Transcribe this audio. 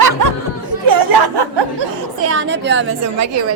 ပြန်ကြ ဆရာနဲ့ပြောရမယ်ဆိုမက်ကီပဲ။